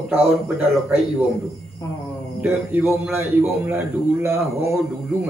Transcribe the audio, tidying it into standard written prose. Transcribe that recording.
Town pé dalokai ibomdung. Dém ibomla, ibomla dula ho dulung.